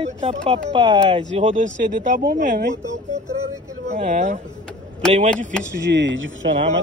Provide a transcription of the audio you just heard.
Eita, papai. Se rodou esse CD tá bom mesmo, hein? É. Play 1 é difícil de funcionar, mas.